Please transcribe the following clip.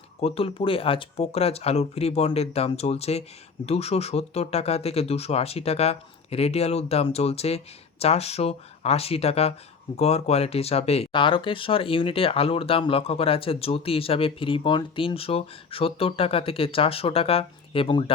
কোতুলপুরে আজ পোখরাজ আলুর ফ্রি বন্ডের দাম চলছে 270 টাকা থেকে 280 টাকা। রেডি আলুর দাম চলছে 480 টাকা গড় কোয়ালিটি হিসাবে। তারকেশ্বর ইউনিটে আলুর দাম লক্ষ্য করা আছে জ্যোতি হিসাবে ফ্রি বন্ড 370 টাকা থেকে 400 টাকা এবং।